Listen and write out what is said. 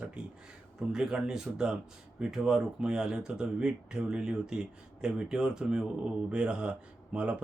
पुंडलिकांनीसुद्धा विठोबा रुक्माई आले होते तर वीट ठेवलेली होती, त्या विटेवर तुम्ही उभे राहा, मला.